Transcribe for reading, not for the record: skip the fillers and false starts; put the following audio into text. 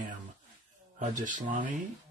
Hajeslami.